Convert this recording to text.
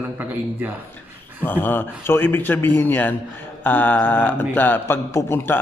Ng taga-India. Aha. So ibig sabihin yan, pag pupunta